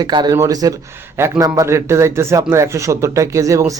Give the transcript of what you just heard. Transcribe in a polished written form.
Current মরিচের 1 number রেটটা যাইতেছে আপনার 170 টাকা কেজি এবং।